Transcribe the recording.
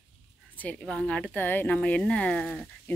சரி வாங்க, அடுத்த நம்ம என்ன.